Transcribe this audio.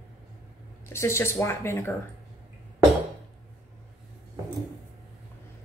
This is just white vinegar.